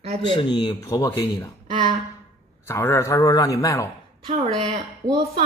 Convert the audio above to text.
哎，对。是你婆婆给你的。哎。咋回事？她说让你卖了。她说的，我房。